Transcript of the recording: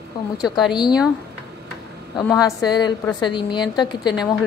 Con mucho cariño vamos a hacer el procedimiento. Aquí tenemos